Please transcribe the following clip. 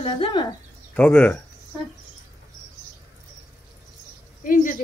Değil mi? Tabii. İncecik.